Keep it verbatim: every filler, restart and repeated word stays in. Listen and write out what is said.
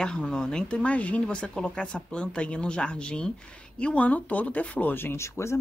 Né? Então imagine você colocar essa planta aí no jardim e o ano todo ter flor, gente. Coisa